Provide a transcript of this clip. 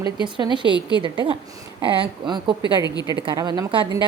Just ഒന്ന് shake ചെയ്തിട്ട് കുപ്പി കഴുകിയിട്ടെടുക്കാറ്. അപ്പോൾ നമുക്ക് അതിന്റെ